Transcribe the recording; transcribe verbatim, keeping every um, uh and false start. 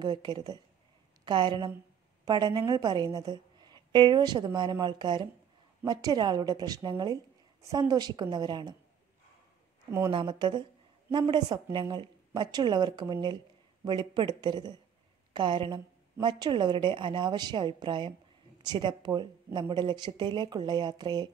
പങ്കുവെക്കരുത്. കാരണം പഠനങ്ങൾ പറയുന്നത് എഴുപത് ശതമാനം ആൾക്കാരും മറ്റൊരാളുടെ പ്രശ്നങ്ങളിൽ സന്തോഷിക്കുന്നവരാണ്. മൂന്നാമത്തത്, നമ്മുടെ സ്വപ്നങ്ങൾ മറ്റുള്ളവർക്ക് മുന്നിൽ വെളിപ്പെടുത്തരുത്. കാരണം മറ്റുള്ളവരുടെ അനാവശ്യ അഭിപ്രായം ചിലപ്പോൾ നമ്മുടെ ലക്ഷ്യത്തിലേക്കുള്ള യാത്രയെ.